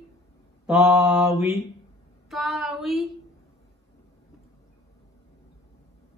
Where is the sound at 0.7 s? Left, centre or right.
Centre.